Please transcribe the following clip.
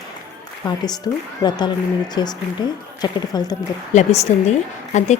పాటిస్తూ వ్రతాలను మీరు చేసుకుంటే చక్కటి ఫలితం లభిస్తుంది. అంతే.